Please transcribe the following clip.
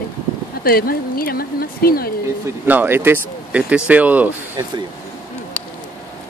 Ah, pero es más, mira, más fino el... No, este es CO2. Es frío.